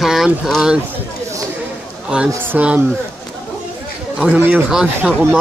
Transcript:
Als autobiografischer Roman.